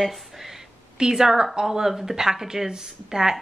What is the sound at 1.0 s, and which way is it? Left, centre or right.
Speech, centre.